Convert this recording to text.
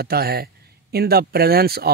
है in the presence.